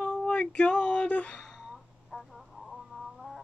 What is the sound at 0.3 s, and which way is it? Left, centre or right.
Speech, left.